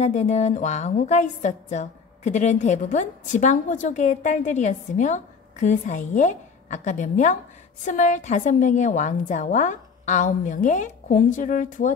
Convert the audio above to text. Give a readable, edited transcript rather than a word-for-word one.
되는 왕후가 있었죠. 그들은 대부분 지방 호족의 딸들이었으며 그 사이에 아까 몇 명? 25명의 왕자와 9명의 공주를 두었.